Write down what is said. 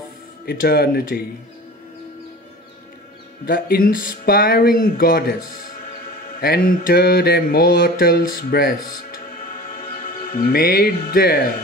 Eternity. The inspiring goddess entered a mortal's breast, made there.